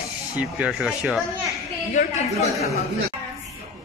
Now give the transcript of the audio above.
西边是个学校。